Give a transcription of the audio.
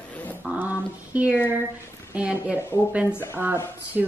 Here, and it opens up to